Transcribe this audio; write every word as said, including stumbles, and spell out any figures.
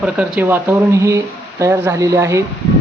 प्रकारचे वातावरणही तयार झालेले आहे.